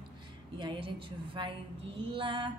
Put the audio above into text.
E aí a gente vai lá.